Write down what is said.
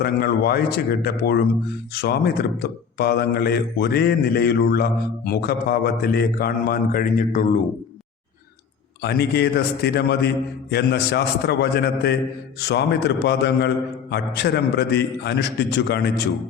വായിച്ചു കേട്ടപ്പോഴും സ്വാമി തൃപ്പാദങ്ങളെ ഒരേ നിലയിലുള്ള മുഖഭാവത്തിലേ കാണുവാൻ കഴിഞ്ഞിട്ടുള്ളൂ. അനികേത സ്ഥിരമതി എന്ന ശാസ്ത്രവചനത്തെ സ്വാമി തൃപ്പാദങ്ങൾ അക്ഷരം പ്രതി അനുഷ്ഠിച്ചു കാണിച്ചു.